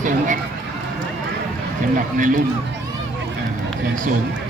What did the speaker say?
สูงครับ สำหรับในรุ่น ส่วนสูง